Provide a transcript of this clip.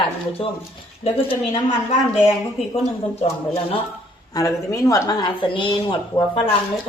ท่านผู้ชม แล้วก็จะมีน้ำมันว่านแดง คุณพี่คนหนึ่งเพิ่นจองไปแล้วเนาะ แล้วก็จะมีนวดมหาเสน่ห์ นวดผัวฝรั่งด้วย